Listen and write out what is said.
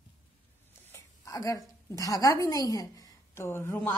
अगर धागा भी नहीं है तो रुमाल।